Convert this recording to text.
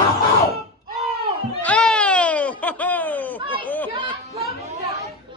Oh!